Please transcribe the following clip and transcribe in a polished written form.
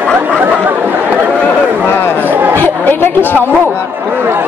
এটা কি সম্ভব?